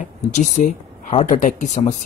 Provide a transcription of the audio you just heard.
जिससे heart attack की समस्या।